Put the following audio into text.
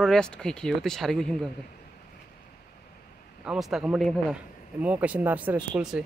Rest khai khiyo tei sarigwi himkha hwnkhe. Amo sta khamani thangkha. Mo kaisa nursery school se.